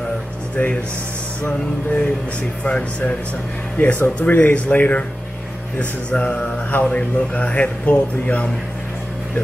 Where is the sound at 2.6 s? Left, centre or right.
Left.